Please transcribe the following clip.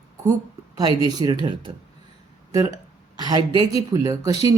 खूप फायदेशीर ठरतं. तर हद्याची फुलं कशी